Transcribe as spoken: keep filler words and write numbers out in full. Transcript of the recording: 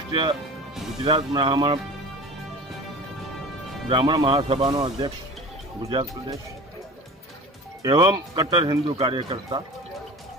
ગુજરાત બ્રાહ્મણ બ્રાહ્મણ મહાસભાનો અધ્યક્ષ, ગુજરાત પ્રદેશ એવં કટ્ટર હિન્દુ કાર્યકર્તા.